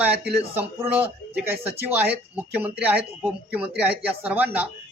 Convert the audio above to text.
संपूर्ण जे काही सचिव आहेत, मुख्यमंत्री आहेत, उपमुख्यमंत्री आहेत, या सर्वांना.